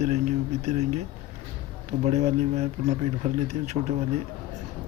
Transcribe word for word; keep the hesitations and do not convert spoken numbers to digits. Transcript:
रहेंगे, वो पीते रहेंगे। तो बड़े वाले वह अपना पेट भर लेते हैं, छोटे वाले।